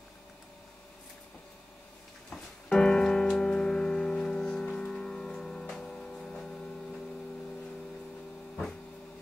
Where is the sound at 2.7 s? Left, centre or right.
Centre.